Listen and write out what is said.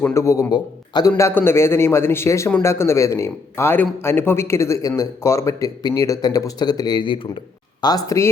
കൊണ്ടുപോകുമ്പോൾ അതുണ്ടാക്കുന്ന വേദനയും അതിനുശേഷമുണ്ടാക്കുന്ന വേദനയും ആരും അനുഭവിക്കരുത് എന്ന് കോർബറ്റ് പിന്നീട് തന്റെ പുസ്തകത്തിൽ എഴുതിയിട്ടുണ്ട്. ആ സ്ത്രീ.